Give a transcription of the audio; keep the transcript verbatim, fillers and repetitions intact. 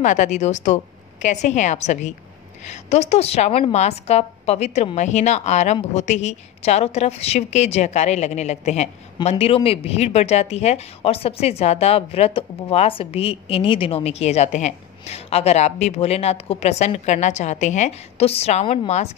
माता दी दोस्तों, कैसे हैं आप सभी। दोस्तों, श्रावण मास का पवित्र महीना आरंभ होते ही चारों तरफ शिव के जयकारे लगने लगते हैं। मंदिरों में भीड़ बढ़ जाती है और सबसे ज़्यादा व्रत उपवास भी इन्हीं दिनों में किए जाते हैं। अगर आप भी भोलेनाथ को प्रसन्न करना चाहते हैं तो श्रावण मास।